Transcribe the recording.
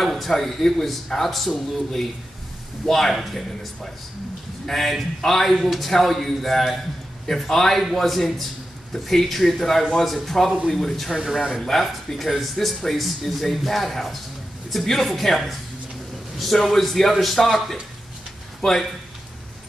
Will tell you, it was absolutely wild getting in this place. And I will tell you that if I wasn't the patriot that I was, it probably would have turned around and left, because this place is a madhouse. It's a beautiful campus. So was the other Stockton. But